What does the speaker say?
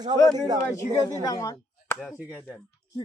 ও নুরু ভাই, শিখে দিন আমার। শিখাই দেন।